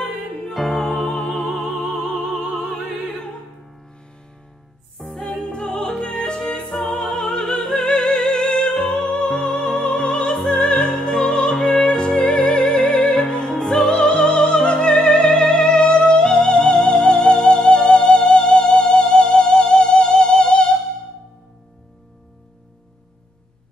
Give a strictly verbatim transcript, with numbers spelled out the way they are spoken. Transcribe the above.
Noi. Sento che ci salverà, sento che ci salverà.